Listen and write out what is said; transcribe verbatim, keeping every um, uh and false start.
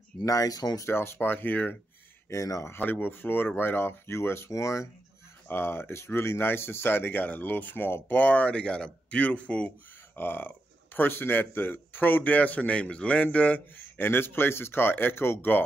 Nice homestyle spot here in uh, Hollywood, Florida, right off U S one. Uh, it's really nice inside. They got a little small bar. They got a beautiful uh, person at the pro desk. Her name is Linda. And this place is called Echo Golf.